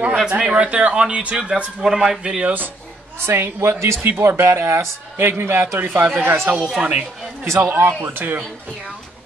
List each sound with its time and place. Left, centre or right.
0.0 s speech: right
2.4 s speech: right
3.3 s a man's voice: right
6.8 s speech: centre
7.8 s a man's voice: right